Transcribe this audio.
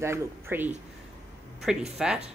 They look pretty, pretty fat.